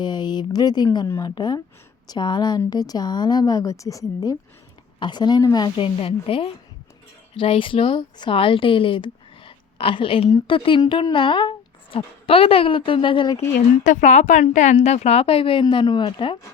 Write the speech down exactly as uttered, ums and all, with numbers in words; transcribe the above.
Everything అనమాట. చాలా అంటే చాలా బాగా వచ్చేసింది. అసలైన మ్యాటర్ ఏంటంటే రైస్లో సాల్ట్ వేయలేదు. అసలు ఎంత తింటున్నా చప్పగా తగులుతుంది. అసలుకి ఎంత ఫ్లాప్ అంటే అంత ఫ్లాప్ అయిపోయింది అనమాట.